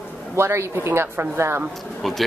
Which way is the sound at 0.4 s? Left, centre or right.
Right.